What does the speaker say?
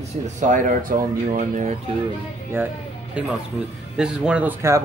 You see the side art's all new on there too, and yeah, it came out smooth. This is one of those cab